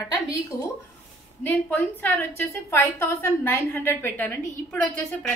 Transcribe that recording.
మీకు నేను పోయినసారి వచ్చేసి 5900 పెట్టానండి. ఇప్పుడు వచ్చేసి.